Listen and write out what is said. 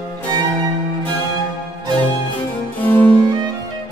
(no speech)